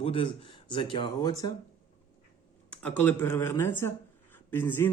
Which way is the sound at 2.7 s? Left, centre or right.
Centre.